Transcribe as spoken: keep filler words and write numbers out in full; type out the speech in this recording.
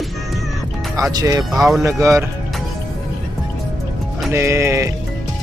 આ છે ભાવનગર અને.